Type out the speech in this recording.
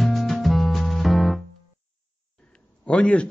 Ogni.